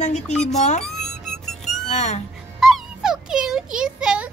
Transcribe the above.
Ng ngiti mo? Ah. So cute, you're so